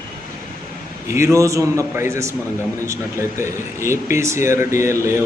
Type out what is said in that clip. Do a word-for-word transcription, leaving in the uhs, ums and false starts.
ఈరోజు ఉన్న ప్రైజెస్ మనం గమనించినట్లయితే ఏపీసీఆర్డిఏ.